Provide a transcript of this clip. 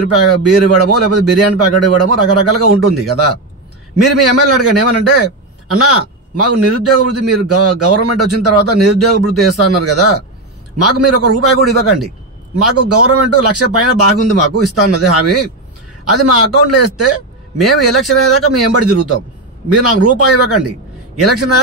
Beer ఇవ్వడమో లేకపోతే biryani packet ఇవ్వడమో రకరకాలుగా ఉంటుంది కదా. మీరు మీ ఎమ్మెల్యే అడగండి ఏమనంటే, అన్నా మాకు నిరుద్యోగ భృతి మీరు గవర్నమెంట్ వచ్చిన తర్వాత నిరుద్యోగ భృతి వేస్తా అన్నారు కదా, మాకు మీరు ఒక రూపాయి కూడా ఇవ్వకండి, మాకు గవర్నమెంట్ 1,00,000 పైన బాగుంది మాకు ఇస్తా అన్నది హామీ, అది మా అకౌంట్లో వేస్తే మేము ఎలక్షన్ అయ్యేదాకా మీ ఎంబడి తిరుగుతాం, మీరు నాకు రూపాయి ఇవ్వకండి, ఎలక్షన్.